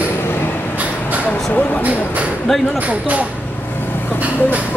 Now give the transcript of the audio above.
Cầu số các bạn nhìn này, đây nó là cầu to, đây là.